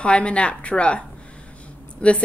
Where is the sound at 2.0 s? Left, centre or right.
Centre.